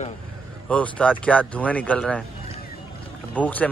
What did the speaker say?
ओ उस्ताद क्या धुएं निकल रहे हैं भूख से।